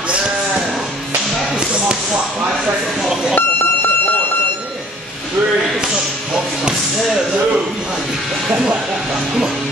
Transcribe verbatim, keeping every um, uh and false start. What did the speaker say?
Yeah. Come back with some. Five seconds. Four. Three. Yeah, two. Behind you. Come on. Come on.